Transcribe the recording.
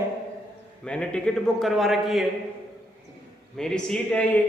मैंने ticket book करवा रखी है, मेरी सीट है ये।